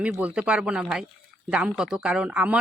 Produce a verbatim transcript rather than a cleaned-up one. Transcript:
আমি বলতে পারবো না ভাই দাম কত, কারণ আমার।